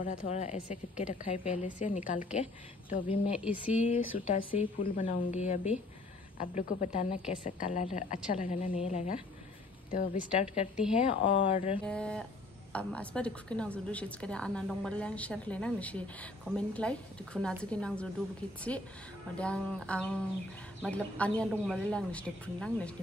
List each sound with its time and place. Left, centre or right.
0.0 s a woman's voice: left
3.3 s a woman's voice: centre
3.7 s a woman's voice: left
11.8 s a woman's voice: centre
19.3 s a woman's voice: centre